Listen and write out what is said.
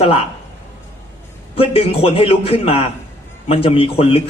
ระ เพื่อดึงคนให้ลุกขึ้นมา มันจะมีคนลึก